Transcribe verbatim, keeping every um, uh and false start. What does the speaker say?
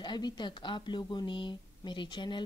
अभी तक आप लोगों ने मेरे चैनल।